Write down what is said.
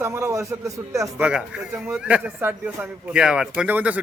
आम्हाला वर्षातल्या सुट्ट्या असतात. बघा. त्याच्यामुळे 360 दिवस आम्ही पोहोचतो. क्या बात. कोणत्या कोणत्या?